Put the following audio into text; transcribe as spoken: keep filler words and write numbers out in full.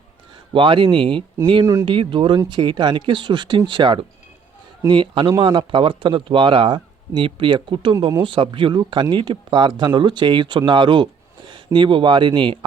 వారిని నీ నుండి దూరం చేయటానికి సృష్టించాడు. నీ అనుమాన ప్రవర్తన ద్వారా నీ ప్రియ కుటుంబము సభ్యులు కన్నీటి ప్రార్థనలు చేయుచున్నారు. నీవు వారిని.